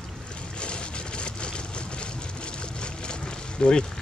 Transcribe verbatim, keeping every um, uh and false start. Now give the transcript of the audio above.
ดูดิ